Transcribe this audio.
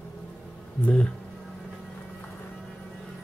Ne.